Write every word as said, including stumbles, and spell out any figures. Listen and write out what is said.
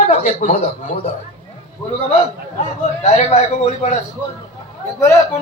मोदक मोदक बोलू का मग? डायरेक्ट बायको बोली पडस. एक बरं.